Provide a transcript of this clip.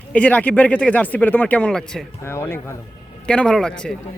এই যে রাকিব ভাইয়ের কাছ থেকে জার্সি পেলে তোমার কেমন লাগছে? হ্যাঁ, অনেক ভালো। কেন ভালো লাগছে?